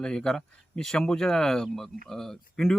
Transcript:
हे करा. मी शंभूच्या पिंडी.